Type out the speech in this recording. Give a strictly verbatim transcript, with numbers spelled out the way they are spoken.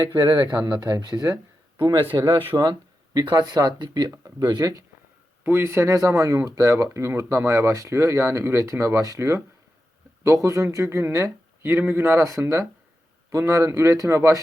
Vererek anlatayım size. Bu mesela şu an birkaç saatlik bir böcek. Bu ise ne zaman yumurtlaya, yumurtlamaya başlıyor? Yani üretime başlıyor. dokuzuncu günle yirmi gün arasında bunların üretime baş.